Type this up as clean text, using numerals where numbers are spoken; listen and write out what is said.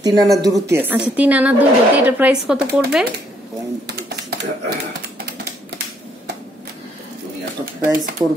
3 আনা দূরত্ব আছে। আচ্ছা, 3 আনা 2 রতি। এটা প্রাইস কত পড়বে? প্রাইস পড়বে।